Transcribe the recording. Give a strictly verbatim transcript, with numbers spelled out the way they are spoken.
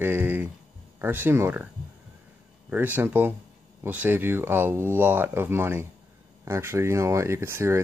A R C motor. Very simple, will save you a lot of money. Actually, you know what, you can see right